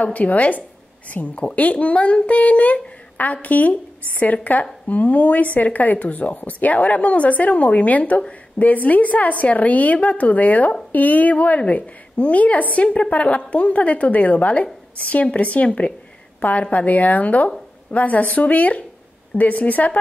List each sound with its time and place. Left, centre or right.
0.0 s a woman's voice: left